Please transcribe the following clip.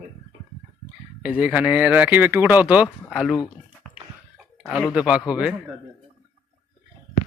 এই যে এখানে রাকিব একটু উঠাও তো, আলুতে পাক হবে।